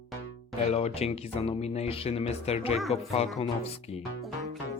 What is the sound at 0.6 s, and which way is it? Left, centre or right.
Speech, centre.